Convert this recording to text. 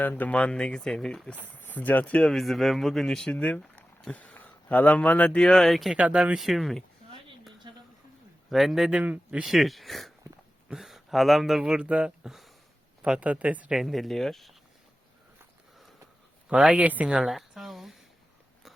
Duman ne güzel bir sıcatıyor bizi. Ben bugün üşüdüm. Halam bana diyor erkek adam üşür mü? Aynen, genç adam üşür mü? Ben dedim üşür. Halam da burada patates rendeliyor. Kolay gelsin hala. Sağ ol.